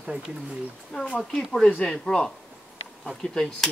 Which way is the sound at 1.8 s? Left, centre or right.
Centre.